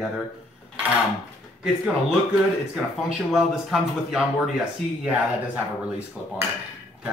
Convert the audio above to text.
It's gonna look good. It's gonna function well. This comes with the onboard ESC. Yeah, that does have a release clip on it.